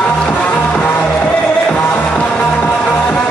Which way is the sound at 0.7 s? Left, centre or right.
Left.